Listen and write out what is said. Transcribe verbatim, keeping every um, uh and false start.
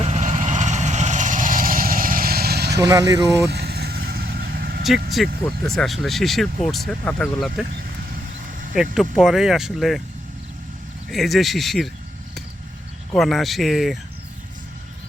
সোনালি রোদ চিকচিক করতেছে, আসলে শিশির পড়ছে পাতাগুলাতে। একটু পরেই আসলে এই যে শিশির কণা সে।